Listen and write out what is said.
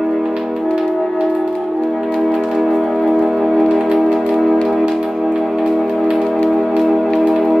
(no speech)